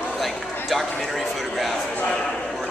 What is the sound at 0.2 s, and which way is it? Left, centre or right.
Speech, centre.